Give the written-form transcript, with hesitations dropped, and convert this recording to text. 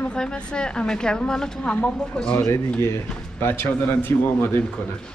می‌خوای مثل امیرکبیر منو تو حمام بکشی؟ آره دیگه، بچه‌ها دارن تیغ آماده می‌کنن.